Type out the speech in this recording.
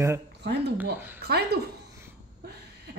Climb the wall. Climb the wall.